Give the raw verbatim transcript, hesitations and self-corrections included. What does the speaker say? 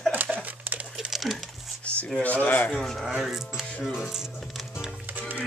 Yeah, I was feeling Irie for sure.